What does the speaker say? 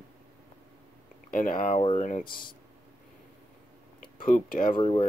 an hour and it's pooped everywhere.